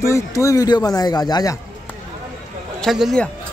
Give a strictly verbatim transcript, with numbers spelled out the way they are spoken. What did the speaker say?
तू ही तू ही वीडियो बनाएगा आज, आजा, चल जल्दी आ।